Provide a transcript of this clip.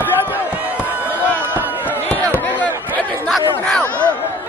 Yeah, nigga, that bitch not coming out.